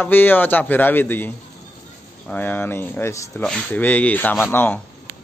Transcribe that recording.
Tapi yo cabe rawit iki. Wayangane wis delok dhewe iki tamatno.